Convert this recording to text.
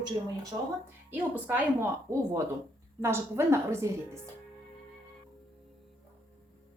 Нічого і опускаємо у воду. Вона вже повинна розігрітися.